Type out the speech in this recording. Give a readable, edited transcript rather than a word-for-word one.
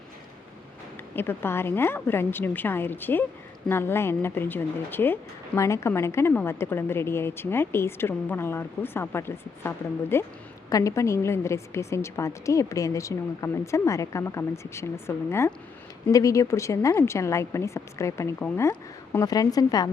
இப்போ பாருங்கள், ஒரு 5 நிமிஷம் ஆயிடுச்சு. நல்லா எண்ணெய் பிரிஞ்சு வந்துருச்சு. மணக்க மணக்க நம்ம வத்த குழம்பு ரெடி ஆயிடுச்சுங்க. டேஸ்ட்டு ரொம்ப நல்லாயிருக்கும் சாப்பாட்டில் சேர்த்து சாப்பிடும்போது. கண்டிப்பாக நீங்களும் இந்த ரெசிபியை செஞ்சு பார்த்துட்டு எப்படி இருந்துச்சுன்னு உங்கள் கமெண்ட்ஸை மறக்காமல் கமெண்ட் செக்ஷனில் சொல்லுங்கள். இந்த வீடியோ பிடிச்சிருந்தா நம்ம சேனல் லைக் பண்ணி சப்ஸ்கிரைப் பண்ணிக்கோங்க. உங்கள் friends and family.